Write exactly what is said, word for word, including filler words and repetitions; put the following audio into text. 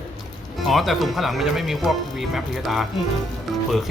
อ๋อ แต่สุ่มข้างหลังมันจะไม่มีพวก V Max V S R เปิด